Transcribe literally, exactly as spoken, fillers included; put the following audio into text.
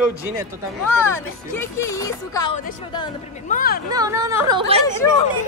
O Dini é totalmente diferente do seu. Mano, que que é isso, calma? Deixa eu dar Ana primeiro. Mano! Não, não, não, não. Vai ser.